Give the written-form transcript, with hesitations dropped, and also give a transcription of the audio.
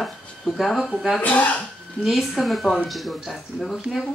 Тогава, когато не искаме повече да участваме в него.